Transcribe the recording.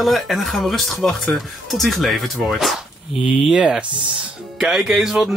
En dan gaan we rustig wachten tot hij geleverd wordt. Yes! Kijk eens wat